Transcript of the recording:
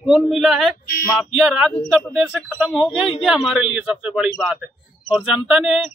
सुकून मिला है। माफिया राज उत्तर प्रदेश से खत्म हो गया, ये हमारे लिए सबसे बड़ी बात है। और जनता ने।